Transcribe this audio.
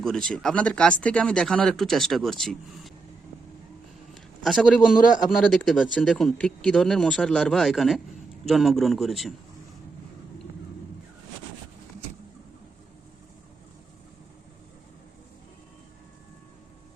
করেছে। আপনাদের কাছ থেকে আমি দেখানোর একটু চেষ্টা করছি। আশা করি বন্ধুরা আপনারা দেখতে পাচ্ছেন। দেখুন ঠিক কী ধরনের মশার লার্ভা এখানে জন্মগ্রহণ করেছে।